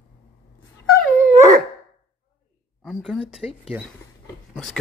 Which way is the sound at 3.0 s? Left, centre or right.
Centre.